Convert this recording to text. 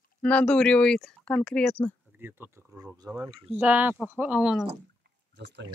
Надуривает конкретно. А где тот-то кружок? За нами, что ли? Да, похоже. А вон он. Достань.